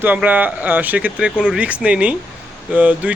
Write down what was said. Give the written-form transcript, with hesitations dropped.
তো আমরা সেক্ষেত্রে কোনো রিস্ক নেইনি। দুই।